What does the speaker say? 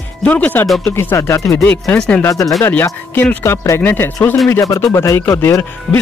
दोनों के साथ डॉक्टर के साथ जाते हुए देख फैंस ने अंदाजा लगा लिया कि अनुष्का प्रेग्नेंट है। सोशल मीडिया पर तो बधाई का दौर भी।